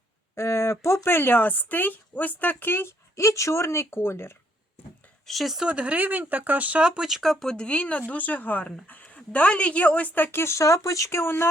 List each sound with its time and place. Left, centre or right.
0.3 s speech: left
5.2 s speech: centre
5.6 s speech: centre; by 10.2 s left
10.3 s speech: left